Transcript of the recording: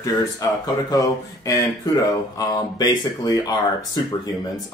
Kotoko and Kudo basically are superhumans.